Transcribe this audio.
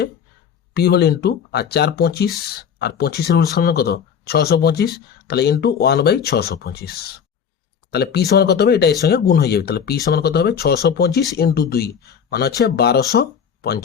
P whole into আর 4 25, আর 25-এর whole সমান কত? 625। তাহলে ইন্টু 1/625। তাহলে পি সমান কত হবে? এটা এর সঙ্গে গুণ হয়ে যাবে। তাহলে পি সমান কত হবে? 625 ইন্টু 2 মানে হচ্ছে 1250।